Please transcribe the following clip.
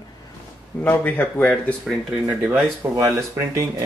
Now we have to add this printer in a device for wireless printing.